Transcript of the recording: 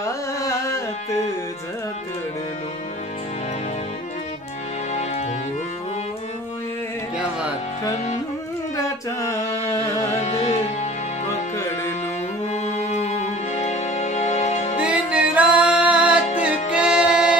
रात जकड़ लूं, ओ ये क्या बात, ठंडा चांद पकड़ लूं। दिन रात के।